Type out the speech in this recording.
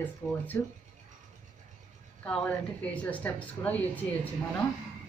చేసుకోవచ్చు. కావాలంటే facial steps కూడా యూజ్ చేయొచ్చు మనం.